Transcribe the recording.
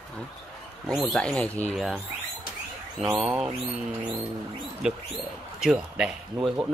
Đấy. Mỗi một dãy này thì nó được chửa để nuôi hỗn.